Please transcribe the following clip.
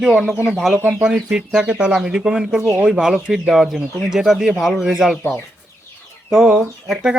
অন্য কোনো ভালো কোম্পানির ফিড থাকে তাহলে আমি রিকমেন্ড করবো ওই ভালো ফিড দেওয়ার জন্য, তুমি যেটা দিয়ে ভালো রেজাল্ট পাও। তো একটা।